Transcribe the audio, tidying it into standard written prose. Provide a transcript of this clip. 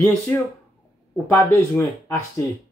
Byen si, ou pa bezwen achte.